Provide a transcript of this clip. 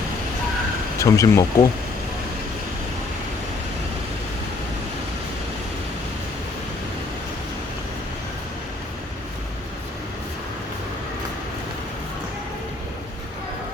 점심 먹고.